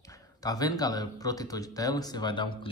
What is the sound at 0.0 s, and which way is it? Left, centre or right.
A man's voice, centre.